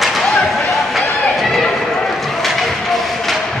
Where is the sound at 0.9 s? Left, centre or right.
Centre.